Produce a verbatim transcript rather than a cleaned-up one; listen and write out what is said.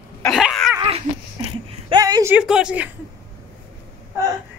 That means you've got to...